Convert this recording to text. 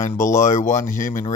Below one human.